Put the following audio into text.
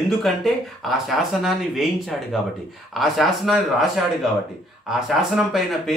ఎందుకంటే ఆ శాసనాన్ని వేయించాడు కాబట్టి, ఆ శాసనాన్ని రాశాడు కాబట్టి, ఆ శాసనం పైన.